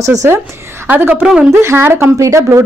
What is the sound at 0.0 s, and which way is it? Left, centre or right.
Speech, right.